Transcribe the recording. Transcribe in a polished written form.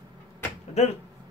درت.